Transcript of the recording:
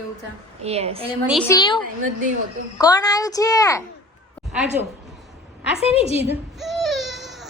Yes. Nishiv, કોણ આવ્યું છે? આ જો, આ શેની જીદ?